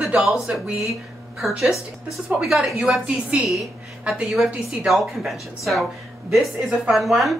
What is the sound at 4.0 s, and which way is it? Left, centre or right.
Speech, centre.